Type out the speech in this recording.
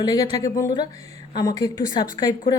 লেগে থাকে বন্ধুরা, আমাকে একটু সাবস্ক্রাইব করে।